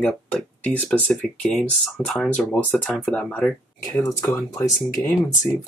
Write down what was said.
Up like these specific games sometimes, or most of the time for that matter. Okay, let's go ahead and play some game and see if